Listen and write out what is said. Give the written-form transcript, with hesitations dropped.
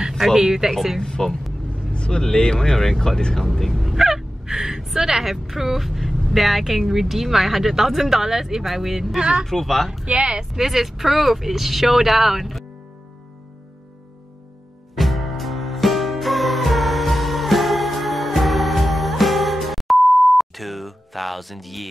Okay, you text him. Confirm. So lame, why you record this kind of thing? So that I have proof that I can redeem my $100,000 if I win. This is proof, ah? Yes, this is proof. It's showdown. 2,000 years.